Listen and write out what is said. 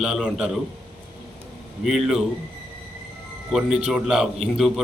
జిల్లాలో అంటారు. వీళ్ళు కొన్ని చోట్ల హిందూపురం.